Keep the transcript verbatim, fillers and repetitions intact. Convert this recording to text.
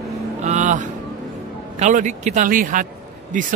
Uh, kalau di, kita lihat di